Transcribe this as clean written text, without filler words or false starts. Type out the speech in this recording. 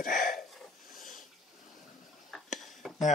Now,